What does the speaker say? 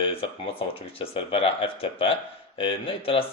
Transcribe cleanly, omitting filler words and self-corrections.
za pomocą oczywiście serwera FTP. No i teraz